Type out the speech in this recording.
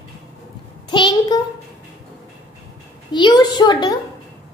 Think you should.